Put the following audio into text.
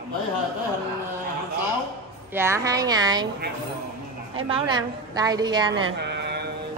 Tới 26. Dạ 2 ngày. Thấy báo đăng. Đây đi ra nè.